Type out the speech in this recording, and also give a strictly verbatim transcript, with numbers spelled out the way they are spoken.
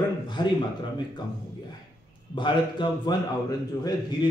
भारी मात्रा में कम हो गया है। भारत का वन आवरण जो है धीरे।